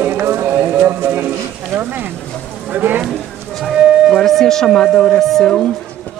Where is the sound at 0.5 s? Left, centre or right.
Right.